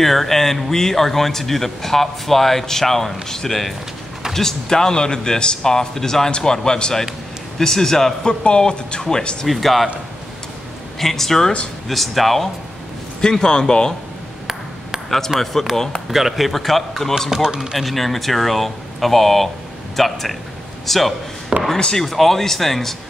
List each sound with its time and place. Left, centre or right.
0.0 s speech: centre
8.3 s speech: left
9.5 s speech: centre
11.0 s speech: centre
13.2 s speech: centre
15.0 s speech: centre
16.1 s speech: centre
17.3 s speech: centre
17.7 s a man's voice: centre
21.5 s chop: right
21.9 s speech: centre